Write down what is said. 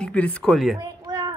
Birisi kolye.